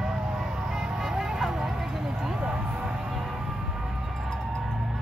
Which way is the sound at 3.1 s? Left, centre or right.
Centre.